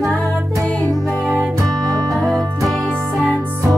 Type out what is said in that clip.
Nothing there, no earthly sense.